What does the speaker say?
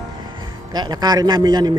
Kaya lakarin namin yan ni.